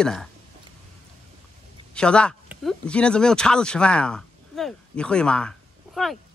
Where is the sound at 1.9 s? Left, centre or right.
Centre.